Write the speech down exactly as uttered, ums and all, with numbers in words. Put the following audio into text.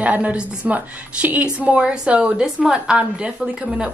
I noticed this month she eats more, so this month I'm definitely coming up